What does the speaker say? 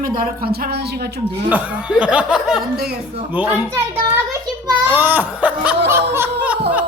나를 관찰하는 시간 좀 늘었어. 안 되겠어. 너 관찰 더 하고 싶어.